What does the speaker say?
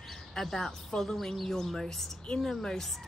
about following your most innermost